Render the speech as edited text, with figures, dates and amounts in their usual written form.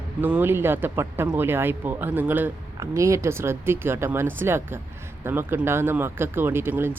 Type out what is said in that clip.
നൂലില്ലാത്ത പട്ടം പോലെ ആയിപ്പോ. അത് നിങ്ങൾ അങ്ങേയറ്റം ശ്രദ്ധിക്കുക കേട്ടോ, മനസ്സിലാക്കുക. നമുക്കുണ്ടാകുന്ന മക്കൾക്ക് വേണ്ടിയിട്ടെങ്കിലും.